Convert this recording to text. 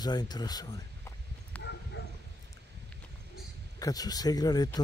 Zainteresovani. Kad su se igrali.